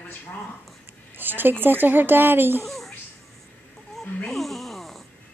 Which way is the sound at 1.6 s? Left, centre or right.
Right.